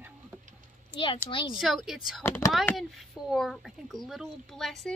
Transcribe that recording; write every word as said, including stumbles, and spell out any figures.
Yeah, it's Lainey. So it's Hawaiian for, I think, little blessed.